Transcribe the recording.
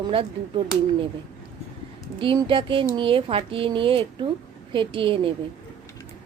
তোমরা দুটো ডিম নেবে। ডিমটাকে নিয়ে ফাটিয়ে নিয়ে একটু ফেটিয়ে নেবে।